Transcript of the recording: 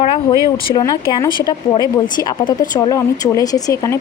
করা হয়ে উঠছিল না, কেন সেটা পরে বলছি। আপাতত চলো, আমি চলে এসেছি এখানে।